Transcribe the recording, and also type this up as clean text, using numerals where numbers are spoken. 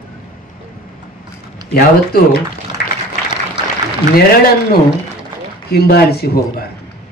ಯಾವತ್ತೂ ನೆರಳನ್ನು ಹಿಂಬಾಲಿಸಿ ಹೋಗಬಾರದು.